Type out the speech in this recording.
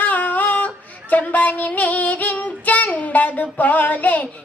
ചെമ്പനി നീരിൻ ചെണ്ടതുപോലെ.